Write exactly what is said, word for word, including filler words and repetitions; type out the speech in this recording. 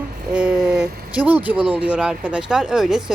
E, cıvıl cıvıl oluyor arkadaşlar. Öyle.